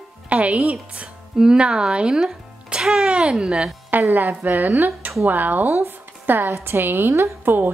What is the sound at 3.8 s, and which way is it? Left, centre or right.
A woman's voice, right.